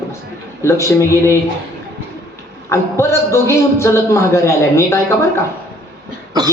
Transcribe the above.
लक्ष्मी गेले आणि परत दोघे चलत माघारी आल्या. नीट ऐका बरं का.